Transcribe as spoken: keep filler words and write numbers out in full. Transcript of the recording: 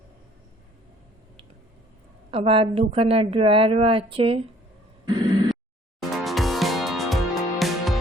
আবার দুখানা ড্রয়ারও আছে।